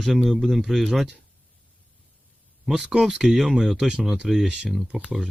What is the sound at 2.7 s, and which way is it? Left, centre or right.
Speech, centre.